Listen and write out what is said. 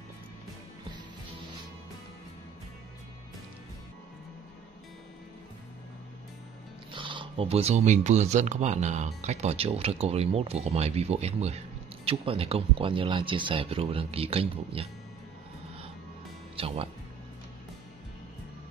Vừa rồi mình vừa dẫn các bạn là cách vào chỗ recovery mode của máy Vivo S10. Chúc bạn thành công, các bạn nhớ like, chia sẻ video và đăng ký kênh của mình nhé. Chào bạn.